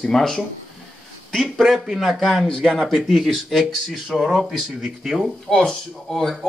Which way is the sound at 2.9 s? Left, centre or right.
Centre.